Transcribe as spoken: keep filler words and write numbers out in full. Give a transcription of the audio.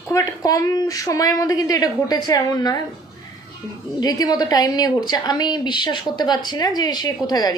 খুব একটা কম সময়ের মধ্যে কিন্তু এটা ঘটেছে এমন নয়, রীতিমতো টাইম নিয়ে ঘটছে। আমি বিশ্বাস করতে পারছি না যে সে কোথায় দাঁড়িয়ে।